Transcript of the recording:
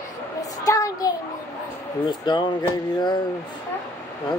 Miss Dawn gave me these. Miss Dawn gave you those? Uh-huh.